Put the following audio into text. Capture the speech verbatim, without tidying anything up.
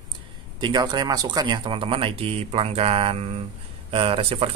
Tinggal kalian masukkan ya teman-teman I D pelanggan eh, receiver.